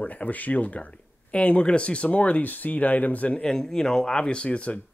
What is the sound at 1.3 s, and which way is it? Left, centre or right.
Speech, left.